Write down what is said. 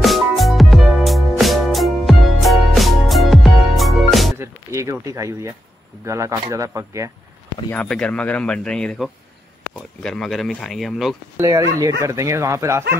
सिर्फ एक रोटी खाई हुई है, गला काफ़ी ज़्यादा पक गया है। और यहाँ पे गर्मा गर्म बन रहे हैं, ये देखो, और गर्मा गर्म ही खाएंगे हम लोग। यार ये लेट कर देंगे वहाँ पे रास्ते।